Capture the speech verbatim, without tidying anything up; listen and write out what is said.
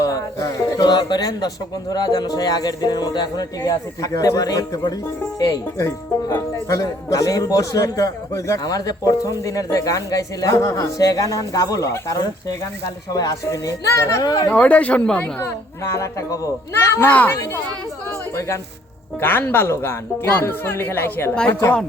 দোয়া করেন দর্শক বন্ধুরা যেন সেই আগের দিনের মতো এখনো টিকে আছে, থাকতে পারি। থাকতে পারি। এই এই তাহলে আমি দর্শকের উদ্দেশ্যে প্রথম- একটা হয়ে যাক। আমার যে প্রথম দিনের যে গান গাইছিলাম সে গান এখন গাবো না, কারণ সে গান গালে সবাই আসবেনি। না, ওইটাই শুনবো আমরা। না, আর একটা কব। না। ওই গান গান ভালো গান, কিন্তু শুনলে খেলে আইসি। ভাই কোন?